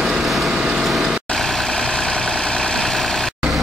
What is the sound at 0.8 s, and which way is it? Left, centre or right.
Vehicle, centre.